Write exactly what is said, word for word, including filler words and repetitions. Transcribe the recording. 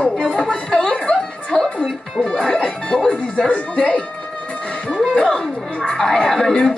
And what was It was totally Ooh, I, what was dessert? Steak. I have a new